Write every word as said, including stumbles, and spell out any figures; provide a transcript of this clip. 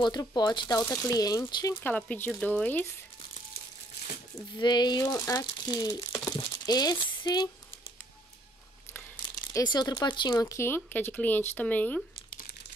Outro pote da outra cliente, que ela pediu dois. Veio aqui esse, esse outro potinho aqui, que é de cliente também.